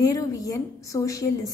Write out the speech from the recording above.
Nehruvian socialism.